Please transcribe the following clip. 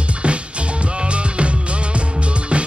La la la la.